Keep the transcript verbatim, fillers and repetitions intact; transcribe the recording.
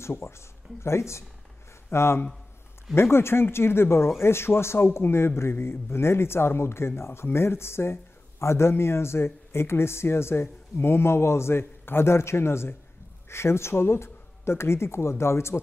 უყვარს. რა იცი? აა მე მგონი ჩვენ გვჭირდება, რომ ეს შუა საუკუნეებრივი ბნელი წარმოდგენა ღმერთზე, ადამიანზე, ეკლესიაზე, მომავალზე, გადარჩენაზე შევცვალოთ და კრიტიკულად დავიწყოთ.